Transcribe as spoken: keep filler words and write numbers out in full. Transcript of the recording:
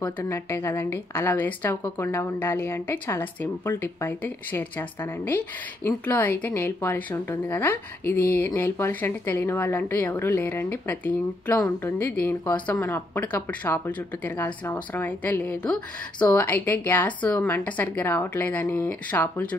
పోతున్నట్టే కదండి. అలా వేస్ట్ అవ్వకుండా ఉండాలి అంటే చాలా సింపుల్ టిప్ అయితే షేర్ చేస్తానండి. ఇంట్లో అయితే నెయిల్ పాలిష్ ఉంటుంది కదా, ఇది నెయిల్ పాలిష్ అంటే తెలియని వాళ్ళు అంటూ ఎవరూ లేరండి, ప్రతి ఇంట్లో ఉంటుంది. దీనికోసం మనం అప్పటికప్పుడు షాపుల చుట్టూ తిరగాల్సిన అవసరం అయితే లేదు. సో అయితే గ్యాస్ మంట సరిగ్గా రావట్లేదని షాపుల చుట్టూ